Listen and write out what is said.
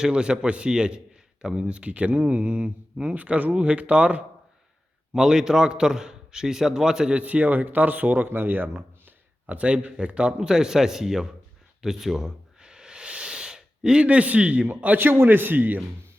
Лишилося посіяти. Там скільки, ну, скажу, гектар. Малий трактор 60-20 отсіяв гектар 40, мабуть. А цей гектар, ну, цей все сіяв до цього. І не сіємо. А чому не сіємо?